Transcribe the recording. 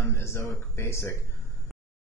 Ezoic Basic.